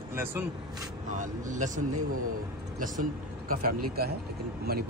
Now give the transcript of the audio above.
लहसुन? हाँ, लहसुन नहीं, वो लहसुन का फैमिली का है, लेकिन मणिपुर।